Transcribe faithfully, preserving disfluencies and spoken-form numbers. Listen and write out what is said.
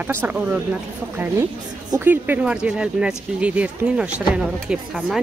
تسعطاش اورو البنات الفوقاني. وكاين ال peignoir ديالها البنات اللي داير اثنين وعشرين اورو كيبقى.